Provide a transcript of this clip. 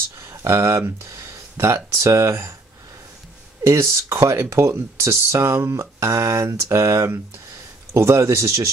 That is quite important to some, and although this is just